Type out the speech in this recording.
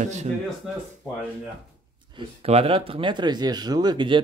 Интересная спальня. Квадратных метров здесь жилых где-то.